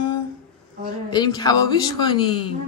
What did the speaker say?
آره. بریم کبابیش کنیم.